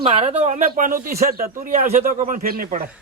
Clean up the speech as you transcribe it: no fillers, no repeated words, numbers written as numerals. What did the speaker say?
મારે તો અમે પનોતી છે, ધતુરી આવશે તો પણ ફેર નહીં પડે.